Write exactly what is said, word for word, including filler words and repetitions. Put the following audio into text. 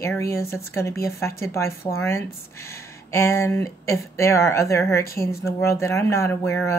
Areas that's gonna be affected by Florence, and if there are other hurricanes in the world that I'm not aware of.